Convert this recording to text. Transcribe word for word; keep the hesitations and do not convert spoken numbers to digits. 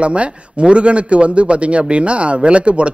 முருகனுக்கு வந்து பாத்தீங்க அப்படின்னா விளக்கு போட.